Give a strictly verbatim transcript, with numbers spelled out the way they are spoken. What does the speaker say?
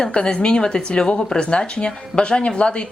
Не змінювати цільового призначення, бажання влади.